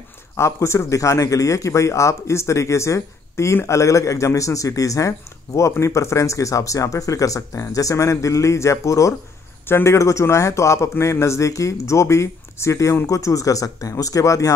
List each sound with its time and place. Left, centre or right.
0.4 s speech: left